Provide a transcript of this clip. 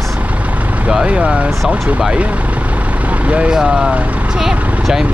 Gửi 6,7 triệu với James.